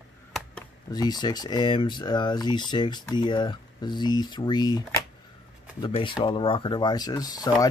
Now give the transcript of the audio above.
Z6Ms, Z6, the Z3, the basically all the rocker devices. So I